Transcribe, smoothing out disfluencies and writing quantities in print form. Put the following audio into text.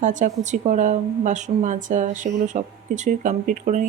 কাচাকুচি করা, বাসন মাজা, সেগুলো সব কিছুই কমপ্লিট করে।